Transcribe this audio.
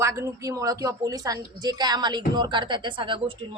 वागणुकीमुळं किंवा पोलिसांनी जे काय आम्हाला इग्नोर करतायत त्या सगळ्या गोष्टींमुळे.